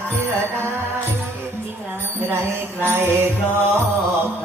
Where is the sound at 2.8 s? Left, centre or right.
Right.